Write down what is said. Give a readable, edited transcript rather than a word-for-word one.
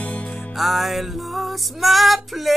I lost my place.